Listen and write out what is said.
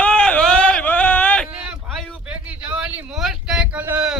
ભાઈ ભાઈ. ભાઈઓ ભેગી જવાની મોજ કઈ અલગ.